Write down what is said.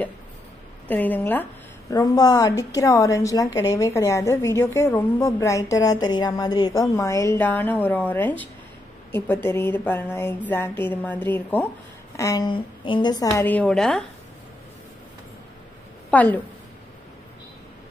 தெரியுதுங்களா? ரொம்ப அடிக்கிற ஆரஞ்சுலாம் கிடையவே கிடையாது. வீடியோக்கே ரொம்ப பிரைட்டராக தெரிகிற மாதிரி இருக்கும். மைல்டான ஒரு ஆரஞ்ச் இப்போ தெரியுது பாருங்கள். எக்ஸாக்ட் இது மாதிரி இருக்கும். அண்ட் இந்த சாரியோட பல்லு.